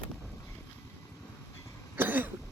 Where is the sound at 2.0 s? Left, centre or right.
Right.